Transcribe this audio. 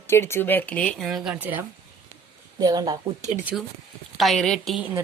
കുറ്റിയടിച്ചു ബാക്കിൽ, ഞങ്ങൾ കാണിച്ചു തരാം. ഇതേ കണ്ട, കുറ്റിയടിച്ചു, കയറ് കെട്ടി.